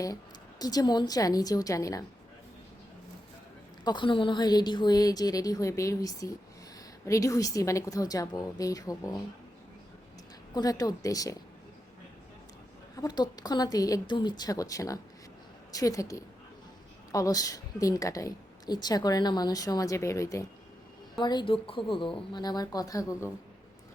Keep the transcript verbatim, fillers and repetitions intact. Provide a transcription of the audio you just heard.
কি যে মন চায় নিজেও জানি না। কখনো মনে হয় রেডি হয়ে যে রেডি হয়ে বের হইছি, রেডি হইছি মানে কোথাও যাব, বের হব কোনো একটা উদ্দেশ্যে, আবার তৎক্ষণাৎই একদম ইচ্ছা করছে না, শুয়ে থাকি, অলস দিন কাটাই, ইচ্ছা করে না মানুষ সমাজে বের হইতে। আমার এই দুঃখগুলো, মানে আমার কথাগুলো।